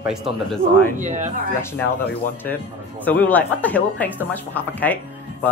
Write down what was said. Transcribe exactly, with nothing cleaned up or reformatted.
Based on the design Yeah. rationale that we wanted. So we were like, what the hell, we're paying so much for half a cake?